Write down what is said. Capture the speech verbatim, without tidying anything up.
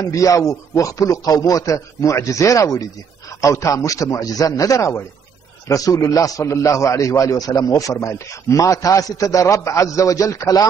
انبیاو و خپلو قومو ته معجزې راوړې دي او تا موږ ته معجزه نه ده راوړې. رسول الله صلی الله علیه و آله وسلم وفرمایل: ما تاسې ته د رب عز وجل کلام.